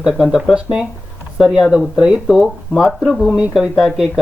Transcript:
ತಕ್ಕಂಥ ಪ್ರಶ್ನೆ. ಸರಿಯಾದ ಉತ್ತರ ಇತ್ತು ಮಾತೃಭೂಮಿ ಕವಿತಾ ಕೆ.